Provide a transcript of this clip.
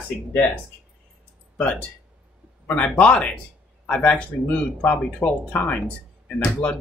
Desk. But when I bought it, I've actually moved probably 12 times, and I've lugged